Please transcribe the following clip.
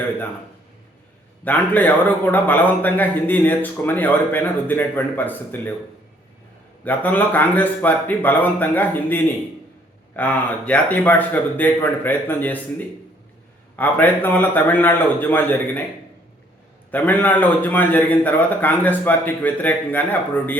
విధానం. దాంట్లో ఎవరు కూడా బలవంతంగా హిందీ నేర్చుకోమని ఎవరిపైన రుద్దినటువంటి పరిస్థితులు లేవు. గతంలో కాంగ్రెస్ పార్టీ బలవంతంగా హిందీని జాతీయ భాషగా రుద్దేటువంటి ప్రయత్నం చేసింది. ఆ ప్రయత్నం వల్ల తమిళనాడులో ఉద్యమాలు జరిగినాయి. తమిళనాడులో ఉద్యమాలు జరిగిన తర్వాత కాంగ్రెస్ పార్టీకి వ్యతిరేకంగానే అప్పుడు.